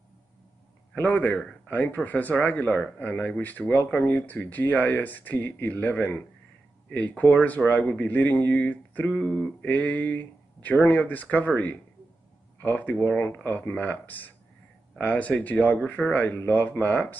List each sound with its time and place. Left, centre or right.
1.1 s speech: centre